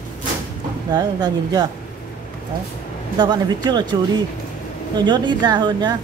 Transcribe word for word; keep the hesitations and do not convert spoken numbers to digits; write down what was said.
Đấy, chúng ta nhìn thấy chưa? Đấy. Chúng ta vặn lên phía trước là trừ đi. Tôi nhớt ít ra hơn nhá.